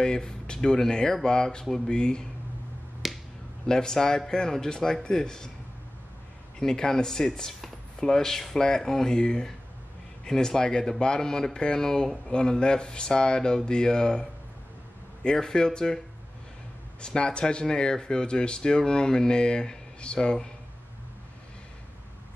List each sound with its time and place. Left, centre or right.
0.0 s speech: centre
3.0 s finger snapping: centre
3.6 s speech: centre
6.6 s speech: centre
15.2 s speech: centre
17.0 s speech: centre